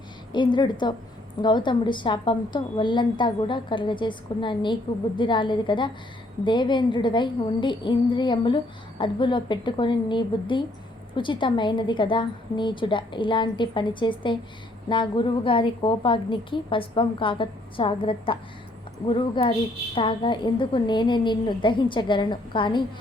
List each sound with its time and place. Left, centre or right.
0.3 s a woman's voice: centre